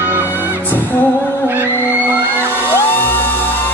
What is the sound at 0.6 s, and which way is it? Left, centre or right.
Music, left.